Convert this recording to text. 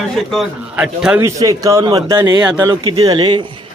2851 मतदान आहे. आता लोक किती झाले?